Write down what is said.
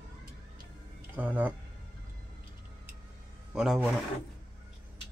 Voilà. Voilà, voilà.